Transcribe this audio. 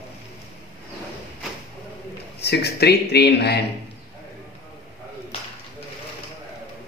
6339.